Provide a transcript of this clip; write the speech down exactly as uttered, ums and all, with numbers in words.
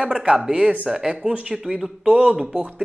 Quebra-cabeça é constituído todo por